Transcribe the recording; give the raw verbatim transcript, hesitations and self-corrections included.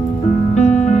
(no speech)